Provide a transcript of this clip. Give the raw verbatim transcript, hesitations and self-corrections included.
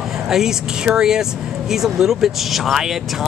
Uh, he's curious. He's a little bit shy at times.